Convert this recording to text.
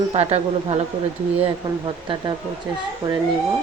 পাটাগুলো ভালো করে ধুয়ে এখন ভর্তাটা প্রসেস করে নিব।